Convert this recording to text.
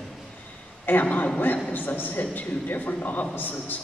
And I went, as I said, to different offices.